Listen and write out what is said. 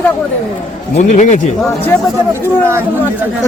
মন্দির ভেঙেছে।